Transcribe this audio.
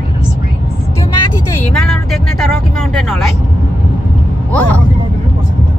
त्यो माथि त्यो हिमालहरू देख्ने त रकी माउन्टेन होला है? हो। Rocky mountain.